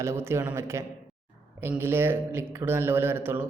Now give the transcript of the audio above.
തലകുത്തി വേണം വെക്കാൻ, എങ്കിലേ ലിക്വിഡ് നല്ലപോലെ വരത്തുള്ളൂ.